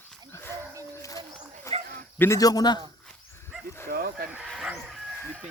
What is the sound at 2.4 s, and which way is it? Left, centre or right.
Speech, left.